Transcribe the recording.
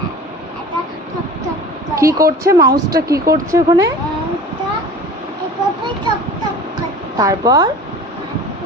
কি করছে মাউসটা? কি করছে ওখানে? তারপর?